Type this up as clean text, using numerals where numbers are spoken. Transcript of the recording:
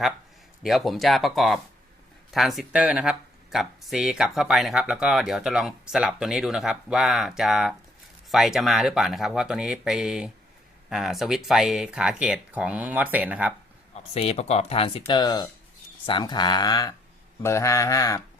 ครับ เดี๋ยวผมจะประกอบ ทรานซิสเตอร์นะครับ กับ C กลับเข้าไปนะครับ แล้วก็เดี๋ยวจะลองสลับตัวนี้ดูนะครับ ว่าจะ ไฟจะมาหรือเปล่านะครับ เพราะว่าตัวนี้ไป สวิตช์ไฟขา gate ของ MOSFET นะครับประกอบ C ประกอบทรานซิสเตอร์ 3 ขาเบอร์ 55